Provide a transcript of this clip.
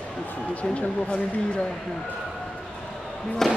以前全国排名第一的，另外。